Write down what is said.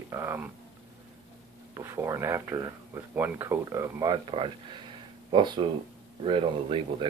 Before and after with one coat of Mod Podge. I've also read on the label that